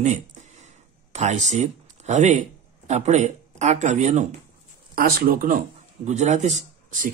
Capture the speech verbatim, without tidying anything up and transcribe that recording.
થાય છે. હવે આપણે આ કાવ્યનો, આ શ્લોકનો ગુજરાતી.